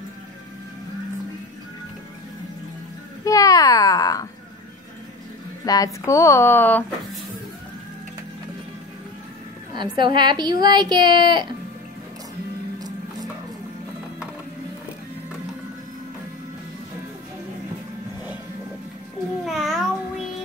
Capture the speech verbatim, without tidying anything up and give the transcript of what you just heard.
Yeah. That's cool. I'm so happy you like it. Now we